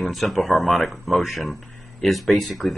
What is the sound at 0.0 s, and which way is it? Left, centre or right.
Speech, centre.